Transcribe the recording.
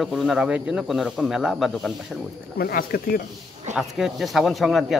করোনার আবহের জন্য কোনো রকম মেলা বা দোকান পাশার বসবে না। মানে আজকে থেকে আজকে হচ্ছে শ্রাবণ সংক্রান্তি।